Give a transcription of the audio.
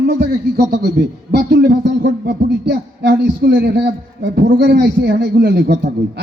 অন্য জায়গায় কি কথা কইবে? বাতুলে ভাসাল পুলিশটা এখন স্কুলের এটা প্রোগ্রাম আইছে, এখন এগুলো নিয়ে কথা কই।